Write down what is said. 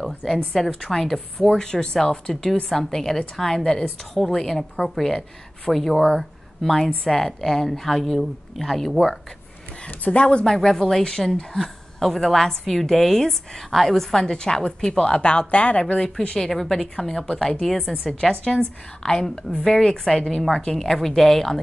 Instead of trying to force yourself to do something at a time that is totally inappropriate for your mindset and how you work. So that was my revelation over the last few days. It was fun to chat with people about that. I really appreciate everybody coming up with ideas and suggestions. I'm very excited to be marking every day on the